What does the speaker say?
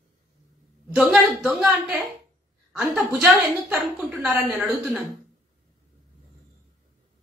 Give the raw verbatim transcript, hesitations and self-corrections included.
దొంగను దొంగ అంటే అంత భుజాలు ఎందుకు తరుముకుంటున్నారని నేను అడుగుతున్నాను.